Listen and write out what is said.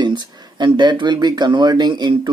And that will be converting into